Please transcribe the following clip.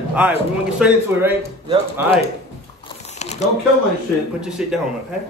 All right, we want to get straight into it, right? Yep. All right. Don't kill my shit. Put your shit down, okay?